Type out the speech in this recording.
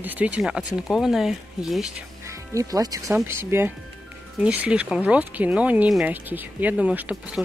Действительно оцинкованная есть. И пластик сам по себе не слишком жесткий, но не мягкий. Я думаю, что послужит.